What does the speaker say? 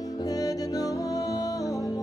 Едно.